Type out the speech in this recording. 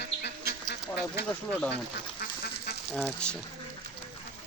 প্রায় 15-16টার মতো। আচ্ছা।